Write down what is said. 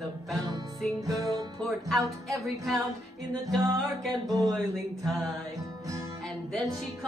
The bouncing girl poured out every pound in the dark and boiling tide. And then she